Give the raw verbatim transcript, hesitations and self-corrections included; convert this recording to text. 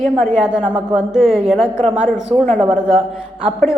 சுயமரியாதை நமக்கு வந்து இழக்கிற மாதிரி ஒரு சூழ்நிலை வருதோ அப்படி.